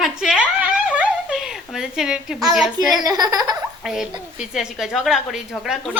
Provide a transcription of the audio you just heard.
আছে আমাদের ছেলের একটি ভিডিও আছে, পিছিয়ে আসি কয় ঝগড়া করি ঝগড়া করি।